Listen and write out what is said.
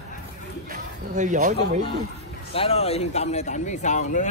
Nó theo dõi cho Mỹ chứ. Cái đó là yên tâm này, tại biết sao nó.